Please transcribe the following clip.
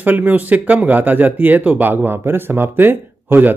में उससे कम घात आ जाती है तो भाग वहां पर समाप्त हो जाता।